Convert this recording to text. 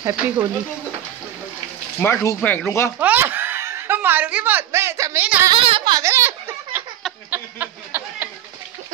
Happy Holi. मैं ठूक फेंक दूंगा। मारूंगी बहुत मैं, जमीन पागल है।